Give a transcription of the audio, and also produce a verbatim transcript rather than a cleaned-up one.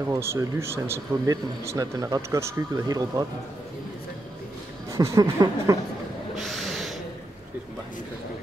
Vores øh, lyssensor på midten, sådan at den er ret godt skygget af hele robotten.